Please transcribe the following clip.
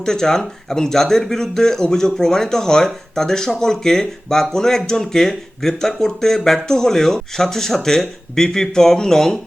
চান এবং যাদের বিরুদ্ধে অভিযোগ প্রমাণিত হয় তাদের সকলকে বা কোনো একজনকে গ্রেপ্তার করতে ব্যর্থ হলেও সাথে সাথে বিপি ফর্ম নং।